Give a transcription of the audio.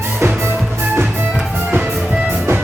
(no speech)